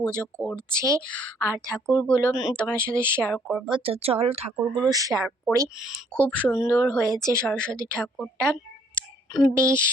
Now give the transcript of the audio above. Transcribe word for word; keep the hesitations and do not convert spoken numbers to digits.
পুজো করছে। আর ঠাকুরগুলো তোমাদের সাথে শেয়ার করব। তো চলো ঠাকুরগুলো শেয়ার করি। খুব সুন্দর হয়েছে সরস্বতী ঠাকুরটা, বেশ।